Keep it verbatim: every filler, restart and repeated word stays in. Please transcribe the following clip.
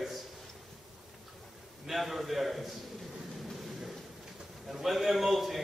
Never varies. And when they're molting,